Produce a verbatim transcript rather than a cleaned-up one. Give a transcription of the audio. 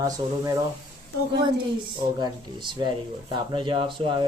સોળ ઉમેરો. ઓગણત્રીસ. ઓગણત્રીસ, વેરી ગુડ. તો આપનો જવાબ શું આવે?